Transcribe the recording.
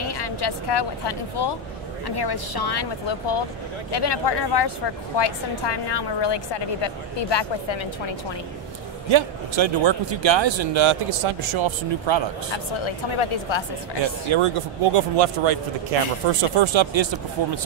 I'm Jessica with Huntin' Fool. I'm here with Sean with Leupold. They've been a partner of ours for quite some time now, and we're really excited to be back with them in 2020. Yeah, excited to work with you guys, and I think it's time to show off some new products. Absolutely. Tell me about these glasses first. Yeah, we'll go from left to right for the camera. First up is the Performance